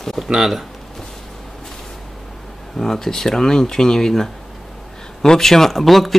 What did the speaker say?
Вот надо. Вот, и все равно ничего не видно. В общем, блок